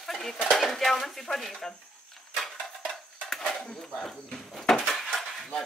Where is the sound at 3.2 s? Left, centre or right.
Centre.